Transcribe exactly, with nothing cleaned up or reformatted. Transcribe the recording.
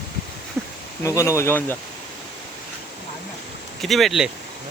नको नको, घेऊन जा. किती भेटले?